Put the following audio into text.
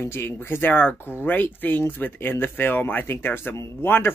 Because there are great things within the film. I think there are some wonderful